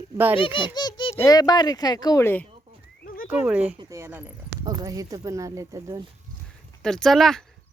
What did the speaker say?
बारीक आहे, ए बारीक आहे, कवळे कवळे. अगं, इथं पण आले त्या दोन. तर चला.